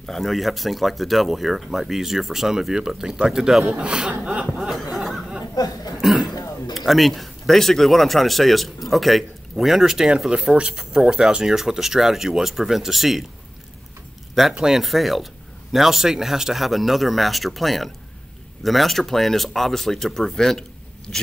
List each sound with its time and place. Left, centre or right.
0.0 s speech: centre
3.6 s a man's voice: centre
4.2 s chuckle: right
4.7 s a sound: centre
5.9 s speech: centre
10.3 s speech: centre
14.5 s speech: centre
14.8 s speech: centre